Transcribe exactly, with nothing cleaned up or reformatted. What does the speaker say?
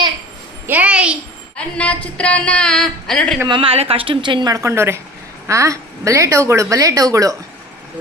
ಏಯ್ ಅನ್ನ ಚಿತ್ರಾನ್ನ. ಅಲ್ಲಿ ನೋಡ್ರಿ, ನಮ್ಮಮ್ಮ ಅಲ್ಲೇ ಕಾಸ್ಟ್ಯೂಮ್ ಚೇಂಜ್ ಮಾಡ್ಕೊಂಡವ್ರೆ. ಆ ಬಲೆ ಡೌಗಳು, ಬಲೆ ಡೌಗಳು.